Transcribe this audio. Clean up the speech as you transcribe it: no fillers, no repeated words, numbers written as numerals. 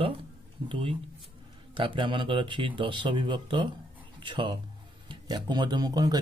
2। ତାପରେ ଆମମାନଙ୍କର ଅଛି 10 ବିଭକ୍ତ 6, ୟାକୁ ମଧ୍ୟ ମୁଁ କ'ଣ?